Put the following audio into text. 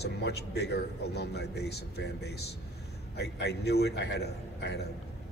A much bigger alumni base and fan base. I knew it. I had a